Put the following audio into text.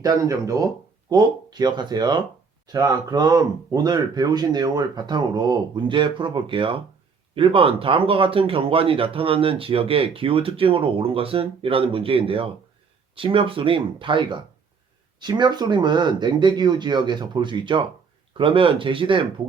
있다는 점도 꼭 기억하세요. 자, 그럼 오늘 배우신 내용을 바탕으로 문제 풀어볼게요. 1번 다음과 같은 경관이 나타나는 지역의 기후 특징으로 옳은 것은? 이라는 문제인데요. 침엽수림, 타이가. 침엽수림은 냉대기후 지역에서 볼 수 있죠. 그러면 제시된 보기